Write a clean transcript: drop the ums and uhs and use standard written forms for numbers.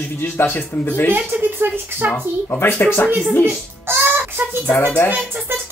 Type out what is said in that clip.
Widzisz, da się stąd wyjść? Idę, czekaj, tu są jakieś krzaki. No weź te krzaki zniszcz. Krzaki, Da radę? ciasteczki, ciasteczki.